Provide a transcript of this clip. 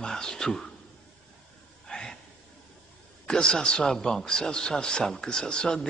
Tout. Que ça soit bon, que ça soit sale, que ça soit.